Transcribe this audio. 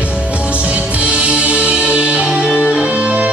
У житті.